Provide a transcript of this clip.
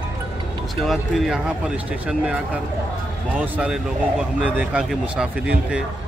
उसके बाद फिर यहाँ पर स्टेशन में आकर बहुत सारे लोगों को हमने देखा कि मुसाफिरीन थे।